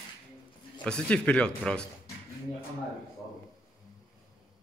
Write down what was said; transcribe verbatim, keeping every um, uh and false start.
Посвети вперед просто. У меня фонарик слабый.